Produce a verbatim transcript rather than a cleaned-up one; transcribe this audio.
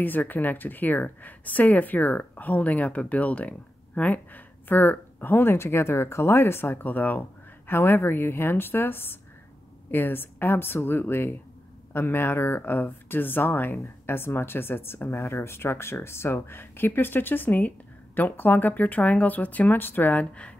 These are connected here. Say if you're holding up a building, right? For holding together a kaleidocycle though, however you hinge this is absolutely a matter of design as much as it's a matter of structure. So keep your stitches neat. Don't clog up your triangles with too much thread.